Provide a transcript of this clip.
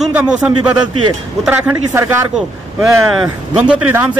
का मौसम भी बदलती है। उत्तराखंड की सरकार को गंगोत्री धाम से।